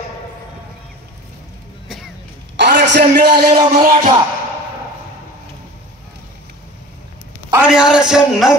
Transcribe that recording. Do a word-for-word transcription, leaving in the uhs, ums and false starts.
आरक्षण मिळालेला मराठा आणि आरक्षण न.